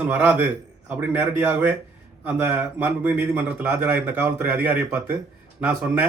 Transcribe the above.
வராது அப்படின்னு நேரடியாகவே அந்த மாண்புமிகு நீதிமன்றத்தில் ஆஜராயிருந்த காவல்துறை அதிகாரியை பார்த்து நான் சொன்னேன்.